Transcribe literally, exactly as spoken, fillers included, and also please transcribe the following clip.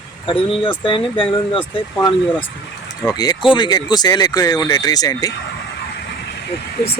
కడియం నుంచి వస్తాయండి, బెంగళూరు నుంచి వస్తాయి, పూనా నుంచి కూడా వస్తాయి. ఓకే, ఎక్కువ మీకు ఎక్కువ సేల్ ఎక్కువ ఉండే ట్రీస్ ఏంటి? ఎక్కువ.